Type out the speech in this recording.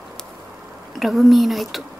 Love Me Right。